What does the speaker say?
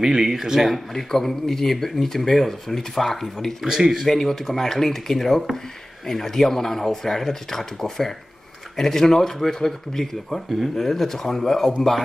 Familie, gezin. Ja, maar die komen niet in beeld, of zo, niet te vaak in ieder geval. Niet, Precies. Wendy wordt natuurlijk aan mij gelinkt, de kinderen ook. En nou, die allemaal naar hun hoofd krijgen, dat gaat natuurlijk wel ver. En het is nog nooit gebeurd, gelukkig publiekelijk hoor. Dat we gewoon openbaar.